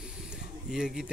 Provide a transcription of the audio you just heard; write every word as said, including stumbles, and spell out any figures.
Y aquí